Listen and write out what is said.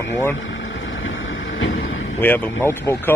One. We have a multiple